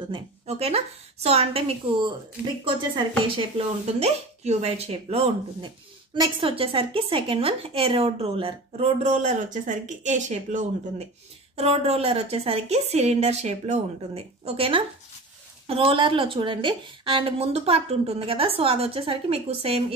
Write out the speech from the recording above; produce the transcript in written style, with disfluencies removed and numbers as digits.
ఓకేనా? సో అంటే మీకు బ్రిక్ వచ్చేసరికి ఏ షేప్లో ఉంటుంది? క్యూబాయిడ్ షేప్లో ఉంటుంది. నెక్స్ట్ వచ్చేసరికి second one a road roller. Road roller వచ్చేసరికి ఏ షేప్లో ఉంటుంది? రోడ్ రోలర్ వచ్చేసరికి సిలిండర్ షేప్లో ఉంటుంది. ఓకేనా? రోలర్లో చూడండి, అండ్ ముందు పార్ట్ ఉంటుంది కదా, సో అది వచ్చేసరికి మీకు సేమ్.